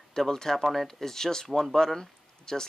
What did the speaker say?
Double tap on it. It's just one button, just